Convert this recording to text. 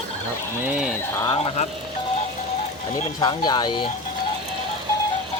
ครับนี่ช้างนะครับ อันนี้เป็นช้างใหญ่